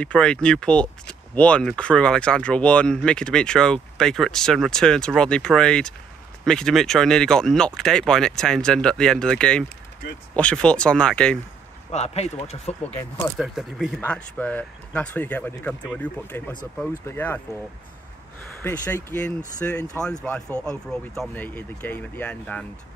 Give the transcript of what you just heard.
Parade, Newport 1, Crewe Alexandra 1. Mickey Demetriou, Baker Richardson returned to Rodney Parade. Mickey Demetriou nearly got knocked out by Nick Townsend at the end of the game. Good. What's your thoughts on that game? Well, I paid to watch a football game, not a WWE match, but that's what you get when you come to a Newport game, I suppose. But yeah, I thought a bit shaky in certain times, but I thought overall we dominated the game at the end and